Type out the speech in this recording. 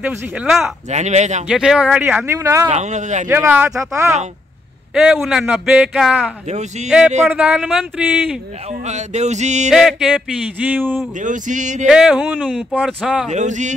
देउसी खेल्न जाने भए जाउँ। गेटे अगाडि हानिदिउँ न। जाउँ न त जाने। के भएको छ त? ए 89का देउसी ए प्रधानमन्त्री देउसी ए केपीज्यू देउसी ए हुनु पर्छ। देउसी।